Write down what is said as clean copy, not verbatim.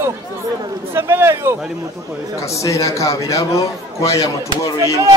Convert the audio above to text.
Kaseera ka birabo, kwaya mutuwe oluyimba.